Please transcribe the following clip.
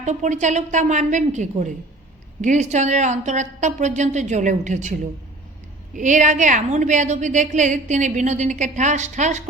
পরিচালক তা মানবেন কি করে? গিরিশচন্দ্রের অন্তরাত্মা পর্যন্ত জ্বলে উঠেছিল। এর আগে এমন বেয়াদবি দেখলে তিনি বিনোদিনীকে ঠাস ঠাস।